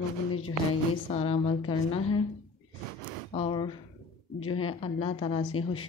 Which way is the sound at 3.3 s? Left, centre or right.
Centre.